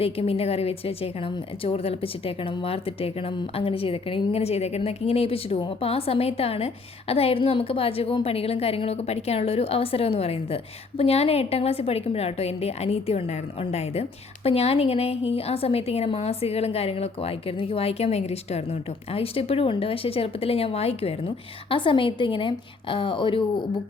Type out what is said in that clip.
ഇന്ന കറി വെച്ച് വെച്ചേക്കണം, ചോറ് തിളപ്പിച്ചിട്ടേക്കണം, വാർത്തിട്ടേക്കണം, അങ്ങനെ ചെയ്തേക്കണം, ഇങ്ങനെ ചെയ്തേക്കണം എന്നൊക്കെ ഇങ്ങനെ ഏൽപ്പിച്ചിട്ട് പോകും. അപ്പോൾ ആ സമയത്താണ് അതായിരുന്നു നമുക്ക് പാചകവും പണികളും കാര്യങ്ങളൊക്കെ പഠിക്കാനുള്ളൊരു അവസരം എന്ന് പറയുന്നത്. അപ്പോൾ ഞാൻ 8ാം ക്ലാസ്സിൽ പഠിക്കുമ്പോഴാണ് കേട്ടോ എന്റെ അനിയത്തി ഉണ്ടായത്. അപ്പോൾ ഞാനിങ്ങനെ ആ സമയത്ത് ഇങ്ങനെ മാസികകളും കാര്യങ്ങളൊക്കെ വായിക്കുമായിരുന്നു. എനിക്ക് വായിക്കാൻ ഭയങ്കര ഇഷ്ടമായിരുന്നു കേട്ടോ. ആ ഇഷ്ടം ഇപ്പോഴും ഉണ്ട്, പക്ഷേ ചെറുപ്പത്തിൽ ഞാൻ വായിക്കുമായിരുന്നു. ആ സമയത്ത് ഇങ്ങനെ ഒരു ബുക്ക്.